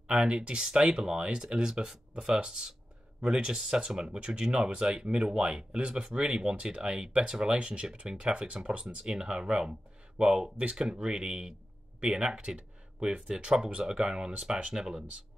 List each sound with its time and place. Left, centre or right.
0.1 s speech: right
9.0 s speech: centre
12.4 s speech: right
13.0 s speech: right